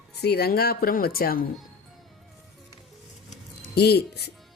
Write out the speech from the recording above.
శ్రీ రంగాపురం వచ్చాము. ఈ